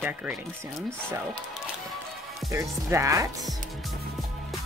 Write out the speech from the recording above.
Decorating soon, so there's that.